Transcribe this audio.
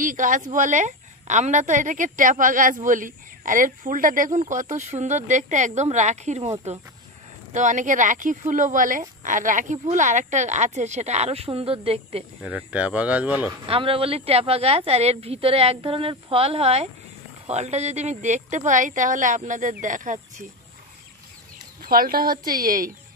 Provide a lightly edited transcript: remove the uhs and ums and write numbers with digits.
কি গাছ বলে? আমরা তো এটাকে ট্যাপা গাছ বলি। আর এর ফুলটা দেখুন কত সুন্দর দেখতে, একদম রাখির মতো। তো অনেকে রাখি ফুলও বলে। আর রাখি ফুল আর একটা আছে, সেটা আরো সুন্দর দেখতে। এটা ট্যাপা গাছ বলো? আমরা বলি ট্যাপা গাছ। আর এর ভিতরে এক ধরনের ফল হয়, ফলটা যদি আমি দেখতে পাই তাহলে আপনাদের দেখাচ্ছি। ফলটা হচ্ছে এই।